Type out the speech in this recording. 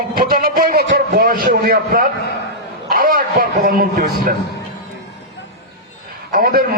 95 বছর বয়সে উনি আপনার আরো একবার প্রধানমন্ত্রী হয়েছিলেন। আমাদের।